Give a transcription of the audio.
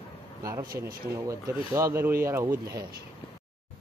ما عرفتش أنا شكون هو الدري، قالوا لي راه ولد الحاج.